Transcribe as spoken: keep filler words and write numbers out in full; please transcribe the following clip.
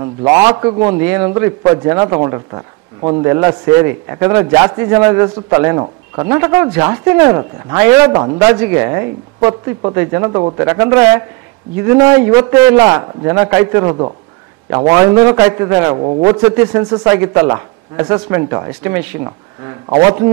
ಬ್ಲಾಕ್ಗೆ ಒಂದು ಏನಂದ್ರೆ ಇಪ್ಪತ್ತು ಜನ ತಗೊಂಡಿರ್ತಾರೆ ಒಂದೆಲ್ಲ ಸೇರಿ. ಯಾಕಂದ್ರೆ ಜಾಸ್ತಿ ಜನ ಇದ್ದಷ್ಟು ತಲೆನೋವು. ಕರ್ನಾಟಕ ಜಾಸ್ತಿನೇ ಇರುತ್ತೆ. ನಾ ಹೇಳೋದು ಅಂದಾಜಿಗೆ ಇಪ್ಪತ್ತು ಇಪ್ಪತ್ತೈದು ಜನ ತಗೋತಾರೆ. ಯಾಕಂದ್ರೆ ಇದನ್ನ ಇವತ್ತೇ ಇಲ್ಲ ಜನ ಕಾಯ್ತಿರೋದು, ಯಾವಾಗಿಂದನೂ ಕಾಯ್ತಿದ್ದಾರೆ. ಹೋದ್ ಸತಿ ಸೆನ್ಸಸ್ ಆಗಿತ್ತಲ್ಲ, ಅಸೆಸ್ಮೆಂಟ್ ಎಸ್ಟಿಮೇಷನ್, ಅವತ್ತಿನ.